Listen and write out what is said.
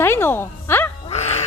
Dino. Huh?